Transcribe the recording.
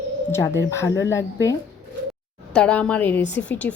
যাদের ভালো লাগবে তারা আমার এই রেসিপিটি।